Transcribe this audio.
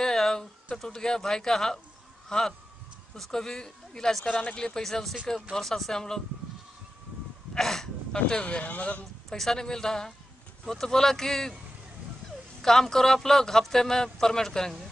तो टूट गया भाई का हाथ, उसको भी इलाज कराने के लिए पैसा उसी के भरोसा से हम लोग अटे हुए हैं, मगर पैसा नहीं मिल रहा है। वो तो बोला कि काम करो आप लोग, हफ्ते में परमिट करेंगे।